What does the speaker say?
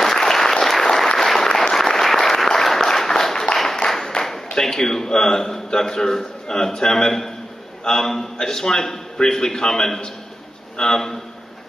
Thank you, Dr. Tamer. I just want to briefly comment.